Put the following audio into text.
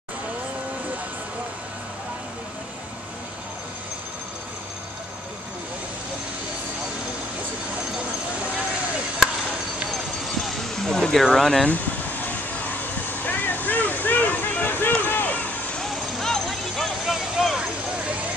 Get a run in.